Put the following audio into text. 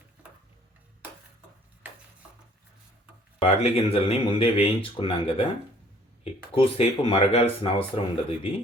Barley గింజల్ని ముందే వేయించుకున్నాం కదా, ఎక్కువసేపు మరగాల్సిన అవసరం ఉండదు. ఇది.